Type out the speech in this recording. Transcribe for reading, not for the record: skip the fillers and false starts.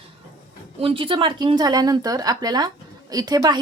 उंचीचं marking झाल्यानंतर आपल्याला इथे बाही.